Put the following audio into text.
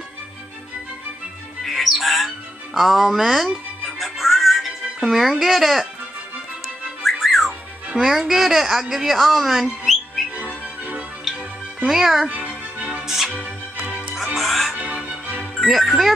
Almond. Come here and get it. Come here and get it. I'll give you almond. Come here. Yeah, come here.